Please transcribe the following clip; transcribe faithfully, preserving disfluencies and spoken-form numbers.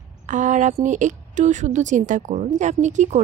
আর আপনি একটু শুধু চিন্তা করুন যে আপনি কি।